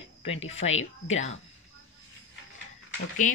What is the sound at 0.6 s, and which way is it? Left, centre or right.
Speech, left.